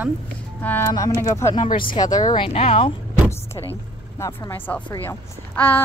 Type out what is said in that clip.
I'm gonna go put numbers together right now. Just kidding. Not for myself, for you.